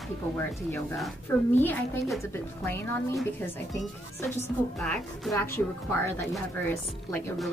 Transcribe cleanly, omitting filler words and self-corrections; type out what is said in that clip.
People wear it to yoga. For me, I think it's a bit plain on me because I think such a simple back would actually require that you have a really